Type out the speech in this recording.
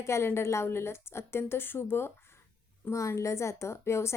Calendar लावलेलं अत्यंत शुभ मानलं जातं. व्यवसाय.